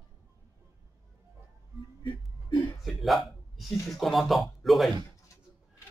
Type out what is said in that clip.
Là, ici, c'est ce qu'on entend, l'oreille.